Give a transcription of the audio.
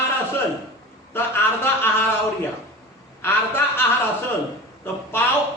असेल तर अर्धा आहारावर या, अर्धा आहार असेल तर पाव.